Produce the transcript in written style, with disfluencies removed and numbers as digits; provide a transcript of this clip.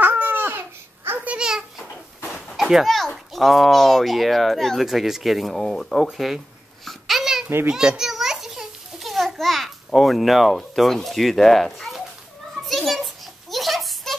Uncle Dan, it broke. Oh yeah, it looks like it's getting old. Okay. And then maybe that. Do this, you can go like that. Oh no! Don't do that. So you can stick.